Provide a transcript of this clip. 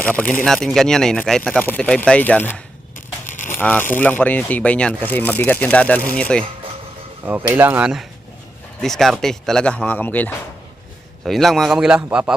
Kapag hindi natin ganyan eh, na kahit naka 45 tayo dyan, kulang pa rin yung tibay niyan kasi mabigat yung dadalhin nito eh. O, kailangan diskarte talaga mga kamukil. So yun lang mga kamukil.